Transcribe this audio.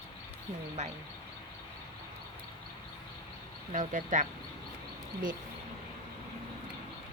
หนึ่งใบ เราจะจับ บิด